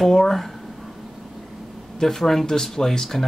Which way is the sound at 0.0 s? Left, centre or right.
Centre.